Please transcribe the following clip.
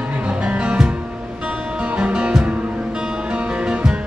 内容。